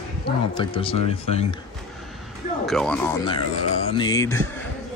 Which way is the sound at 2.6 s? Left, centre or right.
Centre.